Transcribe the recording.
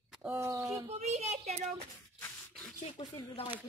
Și cu mine, te rog. Și cu Silviu, dar mai.